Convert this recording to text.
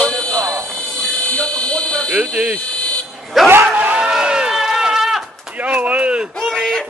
Gültig! Ja! Jawohl!